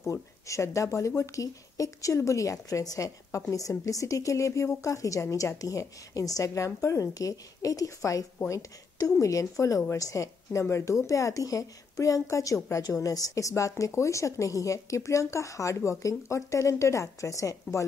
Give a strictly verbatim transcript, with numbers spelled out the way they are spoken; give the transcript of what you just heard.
कपूर। श्रद्धा बॉलीवुड की एक चुलबुली एक्ट्रेस हैं। अपनी सिंप्लिसिटी के लिए भी वो काफी जानी जाती हैं। इंस्टाग्राम पर उनके पचासी पॉइंट दो मिलियन फॉलोअर्स हैं। नंबर दो पे आती हैं प्रियंका चोपड़ा जोनस। इस बात में कोई शक नहीं है कि प्रियंका हार्ड वर्किंग और टैलेंटेड एक्ट्रेस हैं।